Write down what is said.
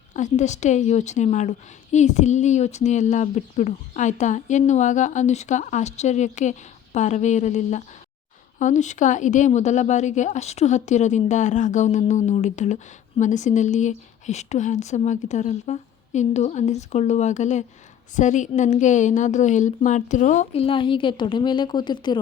ಅಂದಷ್ಟೇ ಯೋಚನೆ ಮಾಡು. ಈ ಸಿಲ್ಲಿ ಯೋಚನೆಯೆಲ್ಲ ಬಿಟ್ಬಿಡು ಆಯ್ತಾ ಎನ್ನುವಾಗ ಅನುಷ್ಕಾ ಆಶ್ಚರ್ಯಕ್ಕೆ ಪಾರವೇ ಇರಲಿಲ್ಲ. ಅನುಷ್ಕಾ ಇದೇ ಮೊದಲ ಬಾರಿಗೆ ಅಷ್ಟು ಹತ್ತಿರದಿಂದ ರಾಘವ್ನನ್ನು ನೋಡಿದ್ದಳು. ಮನಸ್ಸಿನಲ್ಲಿಯೇ ಎಷ್ಟು ಹ್ಯಾಂಡ್ಸಮ್ ಆಗಿದ್ದಾರಲ್ವಾ ಎಂದು ಅನ್ನಿಸಿಕೊಳ್ಳುವಾಗಲೇ, ಸರಿ ನನಗೆ ಏನಾದರೂ ಹೆಲ್ಪ್ ಮಾಡ್ತೀರೋ ಇಲ್ಲ ಹೀಗೆ ತೊಡೆ ಮೇಲೆ ಕೂತಿರ್ತೀರೋ?